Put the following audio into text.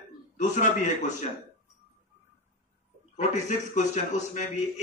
दूसरा भी है क्वेश्चन 46 क्वेश्चन, उसमें भी।